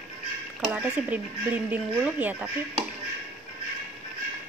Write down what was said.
Kalau ada sih belimbing wuluh ya, tapi.